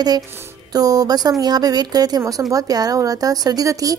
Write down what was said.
थे। तो बस हम यहाँ पे वेट कर रहे थे। मौसम बहुत प्यारा हो रहा था, सर्दी तो थी।